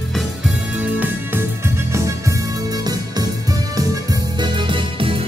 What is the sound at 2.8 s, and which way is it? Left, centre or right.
Music, centre.